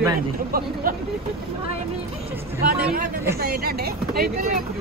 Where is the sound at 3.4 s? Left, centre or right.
Right.